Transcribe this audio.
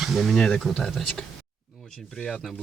Для меня это крутая тачка. Ну, очень приятно.